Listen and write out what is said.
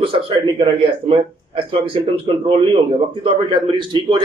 Subside नहीं करेंगे, asthma के सिम्टम्स कंट्रोल नहीं होंगे। वक्ती तौर पर शायद मरीज ठीक हो जाए।